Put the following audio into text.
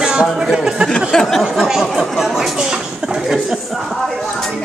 Time to go. No more candy.